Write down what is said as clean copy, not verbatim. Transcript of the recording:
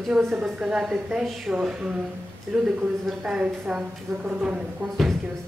Хотілося б сказати те, що люди, коли звертаються за кордон в консульські